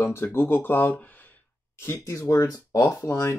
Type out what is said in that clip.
Done to Google Cloud. Keep these words offline.